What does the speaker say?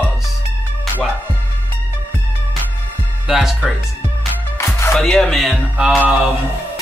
Wow. That's crazy. But yeah, man.